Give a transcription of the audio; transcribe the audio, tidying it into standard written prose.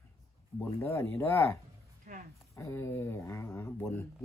บนเด้อนี่เด้อ ค่ะ เออเอาบน